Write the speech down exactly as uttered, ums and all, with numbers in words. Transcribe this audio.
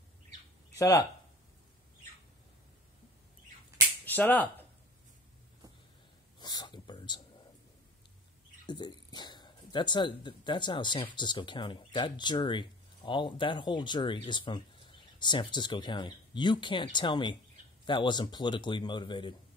Shut up. Shut up. Fucking birds. That's a, that's out of San Francisco County. That jury, all that whole jury is from San Francisco County. You can't tell me that wasn't politically motivated.